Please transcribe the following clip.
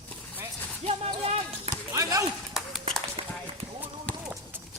เยี่ยมมากเยี่ยม ไปเร็ว